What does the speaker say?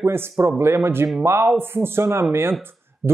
Com esse problema de mau funcionamento do